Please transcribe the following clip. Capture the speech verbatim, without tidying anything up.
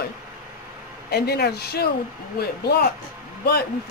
And then there's a shield with block, but we.